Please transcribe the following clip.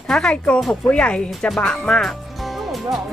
ถ้าใครโกหกผู้ใหญ่จะบาปมาก ผมบอก